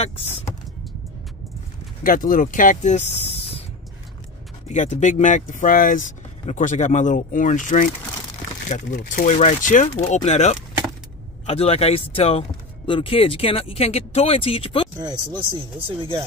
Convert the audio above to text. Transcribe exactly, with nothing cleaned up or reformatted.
Got the little cactus. You got the Big Mac, the fries, and of course I got my little orange drink. Got the little toy right here. We'll open that up. I'll do like I used to tell little kids, you can't you can't get the toy until you eat your food. All right, so let's see. Let's see what we got.